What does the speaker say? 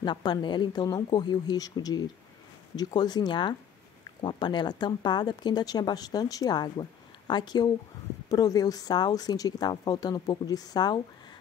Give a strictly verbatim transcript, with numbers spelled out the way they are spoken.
na panela, então não corri o risco de, de cozinhar com a panela tampada, porque ainda tinha bastante água. Aqui eu provei o sal, senti que tava faltando um pouco de sal.